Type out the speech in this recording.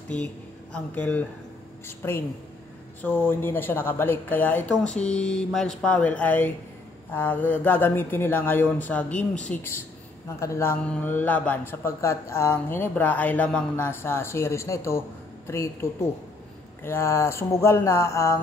Ankle sprain. So hindi na siya nakabalik. Kaya itong si Myles Powell ay gagamitin nila ngayon sa Game 6 ng kanilang laban sapagkat ang Ginebra ay lamang na sa series na ito 3-2. Kaya sumugal na ang